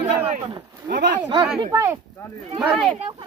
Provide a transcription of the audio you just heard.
निघ बाहेर. निघ बाहेर.